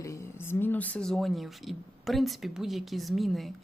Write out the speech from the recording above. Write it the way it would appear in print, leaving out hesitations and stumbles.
Зміну сезонів і, в принципі, будь-які зміни.